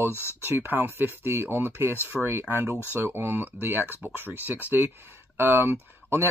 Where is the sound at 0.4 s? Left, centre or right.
Right.